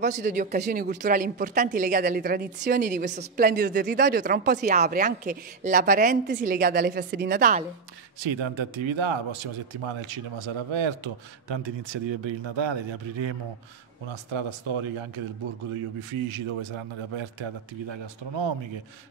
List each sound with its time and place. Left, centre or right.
0.0 s speech: centre
8.2 s a man's voice: right
14.0 s a man's voice: right